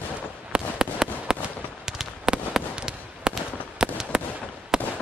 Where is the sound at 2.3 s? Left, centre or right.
Right.